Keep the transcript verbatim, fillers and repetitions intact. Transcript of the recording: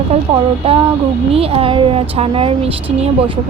সকাল পরোটা, ঘুগনি আর ছানার মিষ্টি নিয়ে বসে।